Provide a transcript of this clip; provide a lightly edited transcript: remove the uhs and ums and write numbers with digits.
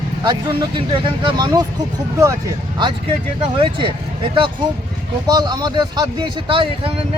তার জন্য কিন্তু এখানকার মানুষ খুব ক্ষুব্ধ আছে। আজকে যেটা হয়েছে এটা খুব কপাল আমাদের সাথ দিয়েছে, তাই এখানে।